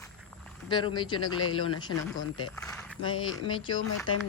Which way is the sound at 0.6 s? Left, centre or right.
Centre.